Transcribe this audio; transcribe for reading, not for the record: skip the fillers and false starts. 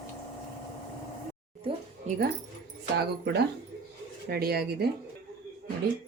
ಈಗ ಸಾಗು ಕೂಡ ರೆಡಿಯಾಗಿದೆ ನೋಡಿ.